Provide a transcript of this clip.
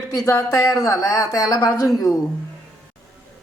Pizza तयार झाला आहे. आता याला भाजून घेऊ.